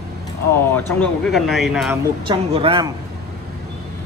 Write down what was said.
Trọng lượng của cái cần này là 100 g.